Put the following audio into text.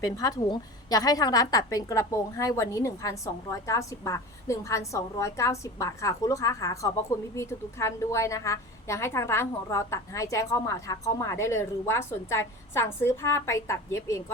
เป็นผ้าถุง อยากให้ทางร้านตัดเป็นกระโปรงให้วันนี้ 1,290 บาท 1,290 บาทค่ะ คุณลูกค้าขาขอบพระคุณพี่ๆทุกๆท่านด้วยนะคะ อยากให้ทางร้านของเราตัดให้แจ้งเข้ามาทักเข้ามาได้เลย หรือว่าสนใจสั่งซื้อผ้าไปตัดเย็บเองก็